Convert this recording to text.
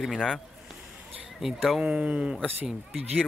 Discriminar. Então, assim, pediram.